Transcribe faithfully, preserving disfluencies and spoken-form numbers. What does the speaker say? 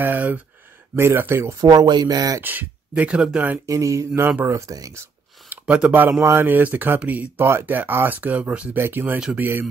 Have made it a fatal four-way match. They could have done any number of things. But the bottom line is the company thought that Asuka versus Becky Lynch would be a